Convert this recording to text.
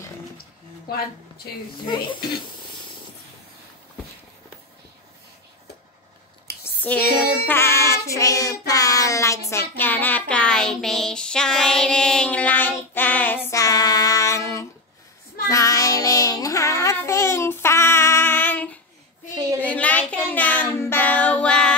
1, 2, 3. Super Trooper lights are gonna blind me, shining like the sun. Smiling, having fun, feeling like a number one.